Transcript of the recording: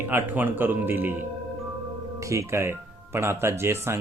आठवण करून दिली. ठीक आहे, पण आता जे.